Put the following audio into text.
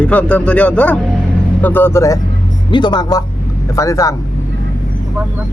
เพิ่มเติมตัวเดียวตัว เพิ่มเติมตัวไหนมีตัวมากบ่ไอ้ฟันได้สั่ง บ่